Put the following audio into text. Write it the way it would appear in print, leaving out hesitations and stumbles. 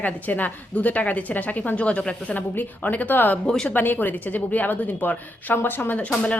দিচ্ছে না, দুধের টাকা দিচ্ছে না, শাকিব খান যোগাযোগ রাখতেছে না, বুবলি অনেকে তো ভবিষ্যৎ বানিয়ে করে দিচ্ছে যে বুবলি আবার দুদিন পর সংবাদ সম্মেলন।